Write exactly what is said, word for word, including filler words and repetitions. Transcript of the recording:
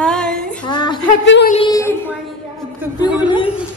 Hi, happy Holi, happy Holi.